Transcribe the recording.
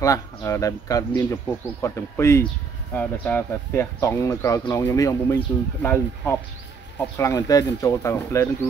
ខ្លះដែលកើតមានចំពោះពួកគាត់ទាំងពីរ ដោយសារតែផ្ទះតង់នៅក្រោយខ្នងខ្ញុំនេះ អំពូមីង គឺក្តៅហប់ហប់ខ្លាំងមែនទែន។ ខ្ញុំចូលតែមួយផ្លេតហ្នឹងគឺ